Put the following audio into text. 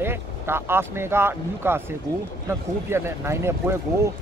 ဒါအာဆင်နယ်ကနယူကာဆယ်ကို2ဂိုးပြတ်နဲ့နိုင်တဲ့ပွဲကို။